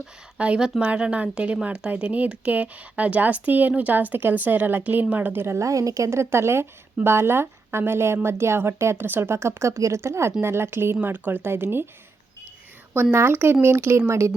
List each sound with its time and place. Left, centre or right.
0.3 s speech: centre; by 5.5 s right
5.5 s a woman's voice: right
9.0 s speech: right
9.3 s a woman's voice: right
11.0 s speech: right
12.9 s a woman's voice: right
14.1 s a woman's voice: right